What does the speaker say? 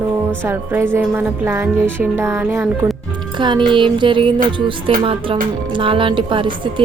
Surprise ఏమైనా plan చేసిండా అని అనుకున్నా. కానీ ఏం జరిగిందో చూస్తే మాత్రం నాలాంటి పరిస్థితి.